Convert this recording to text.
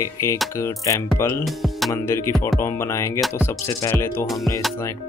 एक टेम्पल मंदिर की फ़ोटो हम बनाएंगे। तो सबसे पहले तो हमने इस तरह एक